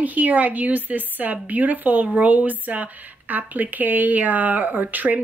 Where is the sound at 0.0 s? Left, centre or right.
Right.